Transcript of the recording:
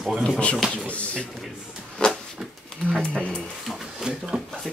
特殊召喚します。はい。